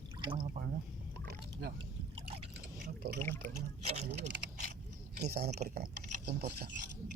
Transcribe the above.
പഴം പഴം പഴം. ഈ സാധനം പറിക്കണം. ഇതൊന്ന് പറിച്ചാ.